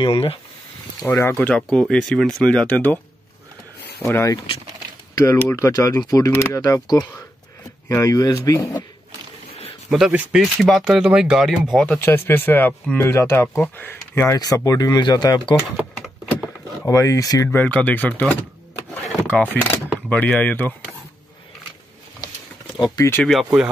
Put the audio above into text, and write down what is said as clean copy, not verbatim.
होंगे। और यहाँ कुछ आपको एसी वेंट्स मिल जाते हैं दो, और यहाँ एक 12 वोल्ट का चार्जिंग पोर्ट भी मिल जाता है आपको। यहाँ USB। मतलब स्पेस की बात करें तो भाई गाड़ी में बहुत अच्छा स्पेस है आप मिल जाता है आपको। यहाँ एक सपोर्ट भी मिल जाता है आपको। और भाई सीट बेल्ट का देख सकते हो, काफ़ी बढ़िया है ये तो। और पीछे भी आपको यहाँ।